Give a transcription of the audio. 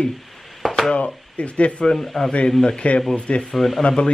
So it's different, as in the cable's different, and I believe